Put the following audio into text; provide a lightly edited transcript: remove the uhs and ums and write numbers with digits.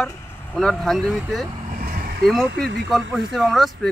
ওনার ধান জমিতে এমওপির বিকল্প হিসেবে আমরা স্প্রে।